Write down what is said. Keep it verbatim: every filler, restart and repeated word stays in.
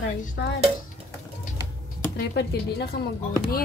Tripod. Tripod kay di na ka magunit.